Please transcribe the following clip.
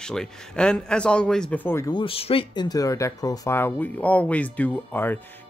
And as always, before we go straight into our deck profile, we always do our